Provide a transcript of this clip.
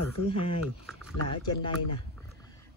Phần thứ hai là ở trên đây nè.